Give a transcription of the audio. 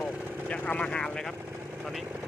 จะเอามาหานเลยครับ ตอนนี้